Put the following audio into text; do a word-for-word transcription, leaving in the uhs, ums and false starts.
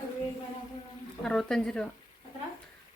അറുപത്തഞ്ച് രൂപ.